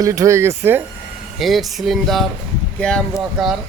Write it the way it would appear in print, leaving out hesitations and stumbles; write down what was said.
Complete হয়ে গেছে। Head cylinder, cam rocker.